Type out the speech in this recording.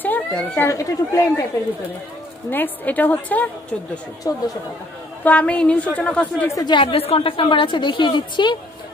এটা একটু প্লেন টাইপের ভিতরে। নেক্সট এটা হচ্ছে 1400 টাকা। তো আমি নিউ সূচনা কসমেটিক্সের যে address, contact number আছে দেখিয়ে দিচ্ছি।